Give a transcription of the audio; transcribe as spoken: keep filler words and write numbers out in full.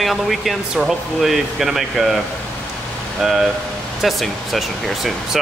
On the weekend, so we're hopefully gonna make a, a testing session here soon. So.